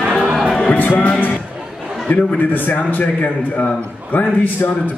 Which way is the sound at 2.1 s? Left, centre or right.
Left.